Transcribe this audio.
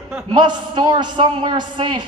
Must store somewhere safe.